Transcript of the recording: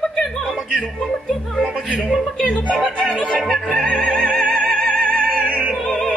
Papageno, Papageno, Papageno, Papageno, Papageno.